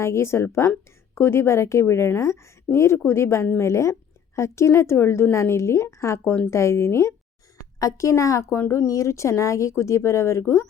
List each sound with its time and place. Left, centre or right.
0.0 s a woman's voice: left